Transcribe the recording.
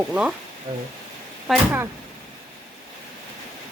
เนาะ เออ ไปค่ะ